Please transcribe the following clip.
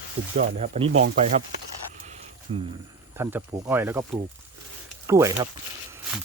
สุดยอดเลยครับ ตอนนี้มองไปครับ ท่านจะปลูกอ้อยแล้วก็ปลูก กล้วยครับ